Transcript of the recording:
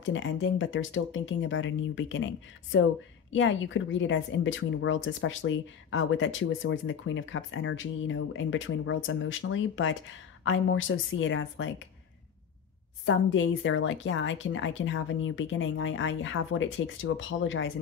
An ending, but they're still thinking about a new beginning. So yeah, you could read it as in between worlds, especially with that Two of Swords and the Queen of Cups energy, you know, in between worlds emotionally. But I more so see it as like some days they're like, yeah, I can have a new beginning. I have what it takes to apologize.